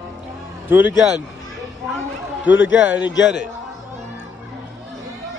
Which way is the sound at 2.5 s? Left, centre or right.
Left.